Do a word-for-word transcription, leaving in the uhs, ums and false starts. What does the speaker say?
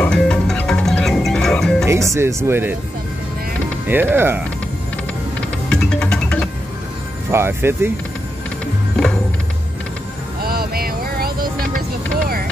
Aces with it. Something there. Yeah. five fifty. Oh man, where are all those numbers before?